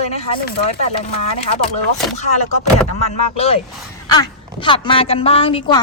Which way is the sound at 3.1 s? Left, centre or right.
Centre.